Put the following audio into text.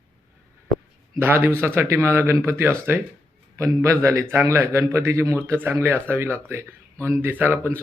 10 दिवसासाठी माझा गणपती असतोय, पण बस झाले, चांगलं आहे. गणपतीची मूर्त चांगली असावी लागते, म्हणून दिसायला पण.